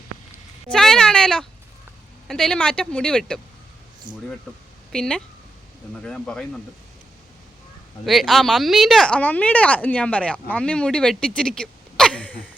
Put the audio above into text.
ചായനാണേലോ എന്തേലും മാറ്റം? മുടി വെട്ടും. മുടി വെട്ടും. പിന്നെ എന്നൊക്കെ ഞാൻ പറയുന്നുണ്ട്. ആ മമ്മീടെ ഞാൻ പറയാം, മമ്മി മുടി വെട്ടിച്ചിരിക്കും.